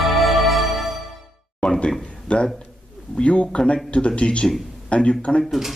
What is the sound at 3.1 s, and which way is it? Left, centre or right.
Speech, left.